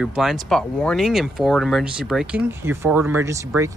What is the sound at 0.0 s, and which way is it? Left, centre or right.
Speech, centre.